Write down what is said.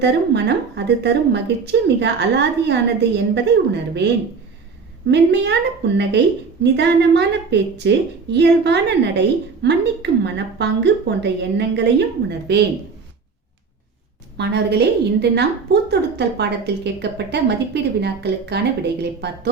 தரும் மனம், அது தரும் மகிழ்ச்சி மிக அலாதியானது என்பதை உணர்வேன். மென்மையான புன்னகை, நிதானமான பேச்சு, இயல்பான நடை, மன்னிக்கும் மனப்பாங்கு போன்ற எண்ணங்களையும் உணர்வேன். மாணவர்களே, இன்று நாம் பூத்தொடுத்தல் பாடத்தில் கேட்கப்பட்ட மதிப்பீடு வினாக்களுக்கான விடைகளை பார்த்தோம்.